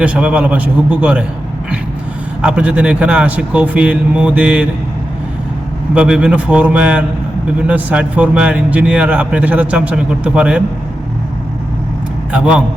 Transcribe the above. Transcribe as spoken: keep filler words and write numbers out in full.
সবাই ভালোবাসে, হুব্বু করে। আপনি যদি এখানে আসে কফিল, মুদির বা বিভিন্ন ফোরম্যান, বিভিন্ন site foreman, engineer, আপনি এদের সাথে চামচামি করতে পারেন এবং।